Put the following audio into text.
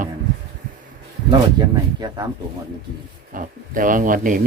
แม่น เราก็เขียนให้แค่สามตัวงวดเมื่อกี้ ครับ แต่ว่างวดนี้